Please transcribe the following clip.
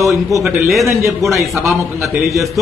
ఇంకొకటి లేదని చెప్పి కూడా ఈ సభాముఖంగా తెలియజేస్తూ.